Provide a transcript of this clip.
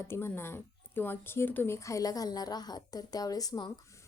म्हणा किंवा खीर तुम्ही खायला घालणार आहात, तर त्यावेळेस मग.